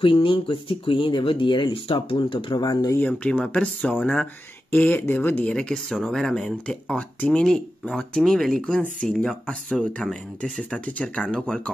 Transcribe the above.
Quindi questi qui, devo dire, li sto appunto provando io in prima persona e devo dire che sono veramente ottimi, ottimi, ve li consiglio assolutamente se state cercando qualcosa.